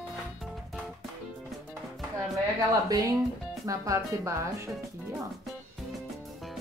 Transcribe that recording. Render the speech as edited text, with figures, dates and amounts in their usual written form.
Carrega ela bem na parte baixa aqui, ó.